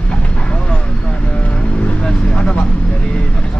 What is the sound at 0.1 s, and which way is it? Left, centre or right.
Vehicle, left.